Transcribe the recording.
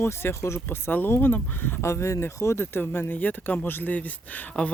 Ось я ходжу по салонам, а ви не ходите, в мене є така можливість. А